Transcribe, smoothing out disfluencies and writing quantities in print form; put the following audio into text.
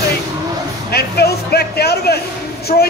And Phil's backed out of it. Troy.